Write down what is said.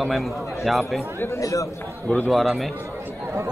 मैं यहाँ पे गुरुद्वारा में।